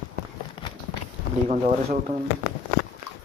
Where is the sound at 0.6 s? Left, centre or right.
Centre.